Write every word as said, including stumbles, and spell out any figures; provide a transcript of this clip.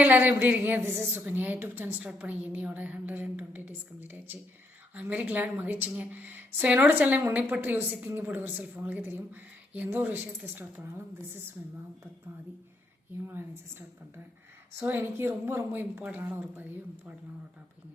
எல்லாரும் எப்படி இருக்கீங்க? This is Sukanya. YouTube channel start பண்ணி என்னையோட hundred and twenty days complete ஆயிடுச்சு. I'm very glad, மகிழ்ச்சிங்க. ஸோ என்னோட சேனலை முன்னை பற்றி யோசி திங்கப்படுவர் செல்ஃப். உங்களுக்கு தெரியும், எந்த ஒரு விஷயத்தை ஸ்டார்ட் பண்ணாலும் this is my mom Padmavathi, இவங்களை நினச்சி ஸ்டார்ட் பண்ணுறேன். ஸோ எனக்கு ரொம்ப ரொம்ப இம்பார்ட்டண்டான ஒரு பதிவு, இம்பார்ட்டண்டான ஒரு டாபிக்ங்க.